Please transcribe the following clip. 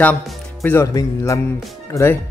Bây giờ thì mình làm ở đây.